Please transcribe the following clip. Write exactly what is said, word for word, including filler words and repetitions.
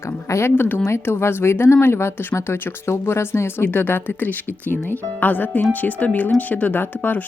А як ви думаєте, у вас вийде намалювати шматочок стовбура знизу і додати трішки тіней, а затим чисто білим ще додати пару